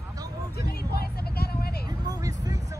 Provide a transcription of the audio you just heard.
Too many points I forgot already. He moved his feet so.